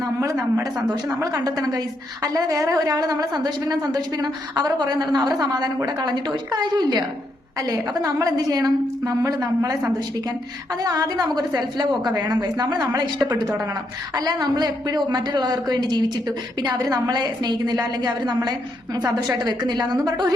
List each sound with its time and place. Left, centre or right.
1.2 s a woman's voice: right
7.6 s a woman's voice: right
10.8 s a woman's voice: right